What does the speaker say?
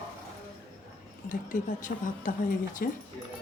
দেখতেই পাচ্ছ ভাতটা হয়ে গেছে।